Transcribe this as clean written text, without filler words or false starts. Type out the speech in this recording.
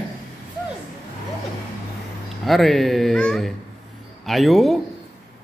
अरे आयु।